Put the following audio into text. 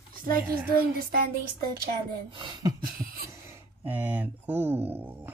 It's like he's doing the standing still challenge. And ooh.